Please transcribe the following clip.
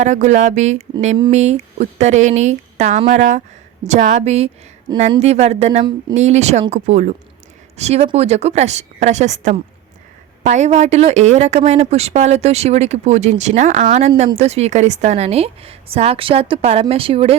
గులాబీ, నెమ్మి, ఉత్తరేణి, తామర, జాబి, నందివర్ధనం, నీలి శంకుపూలు శివపూజకు ప్రశస్తం. పై వాటిలో ఏ రకమైన పుష్పాలతో శివుడికి పూజించినా ఆనందంతో స్వీకరిస్తానని సాక్షాత్తు పరమశివుడే.